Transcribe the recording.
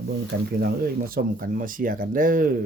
เบิ่งกันพี่น้องเอ้ยมาชมกันมาเชียร์กันเด้อ